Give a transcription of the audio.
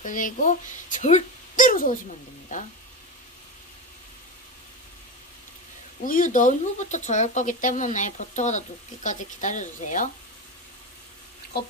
그리고 절대로 저으시면 안 됩니다. 우유 넣은 후부터 저을 거기 때문에 버터가 다 녹기까지 기다려주세요.